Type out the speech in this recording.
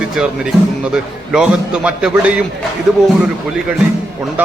ചേർന്നിരിക്കുന്നത്. ലോകത്ത് മറ്റെവിടെയും ഇതുപോലൊരു പുലികളി.